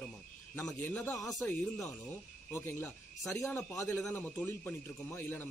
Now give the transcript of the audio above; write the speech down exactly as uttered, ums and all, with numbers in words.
நமக்கு என்னதான் ஆசை இருந்தாலும் ஓகேங்களா, சரியான பாதையில தான் நம்ம தொழில் பண்ணிட்டு இருக்கோமா, இல்ல நம்ம.